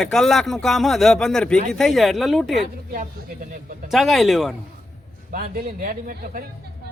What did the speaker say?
કલાકનું કામ હોય, 10-15 ભેગી થઈ જાય એટલે લૂંટી 5 રૂપિયા આપશું કે તને એક પતંગ. ચગાઈ લેવાનું. બાંધેલી રેડીમેડ તો ખરી.